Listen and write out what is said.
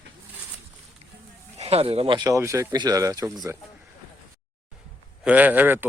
Her yere maşallah bir şey ekmişler ya. Çok güzel. Ve evet.